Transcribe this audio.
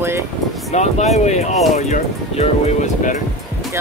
Way. It's not my way. Oh, your way was better.